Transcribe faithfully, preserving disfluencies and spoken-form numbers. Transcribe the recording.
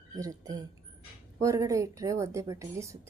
ಇರುತ್ತೆ. ಹೊರಗಡೆ ಇಟ್ಟರೆ ಒದ್ದೆ ಬಟ್ಟೆಯಲ್ಲಿ ಸುತ್ತಿ.